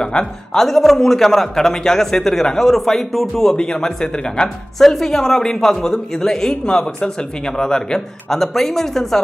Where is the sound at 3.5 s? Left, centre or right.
Centre.